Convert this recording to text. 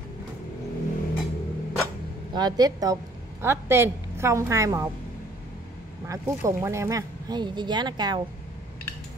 Rồi tiếp tục Austin 021, mã cuối cùng anh em ha, hay gì cho giá nó cao.